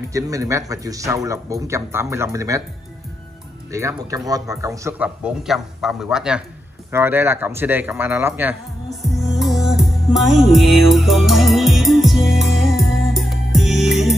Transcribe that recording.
9 mm và chiều sâu là 485 mm. Điện áp 100V và công suất là 430W nha. Rồi đây là cổng CD, cổng analog nha. Mái nghèo không anh liếm che.